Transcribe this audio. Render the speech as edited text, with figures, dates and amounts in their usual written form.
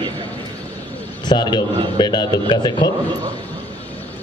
ᱥᱟᱨᱡᱚᱢ ᱵᱮᱰᱟ ᱫᱩᱢᱠᱟ ᱥᱮᱫ ᱠᱷᱚᱱ᱾